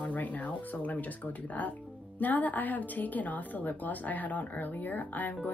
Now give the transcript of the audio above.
On right now, so let me just go do that. Now that I have taken off the lip gloss I had on earlier, I'm going